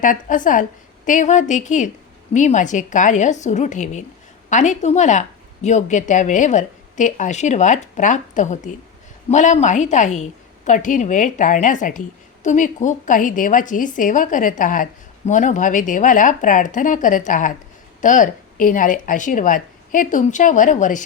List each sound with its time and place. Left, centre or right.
0.0 s a woman's voice: left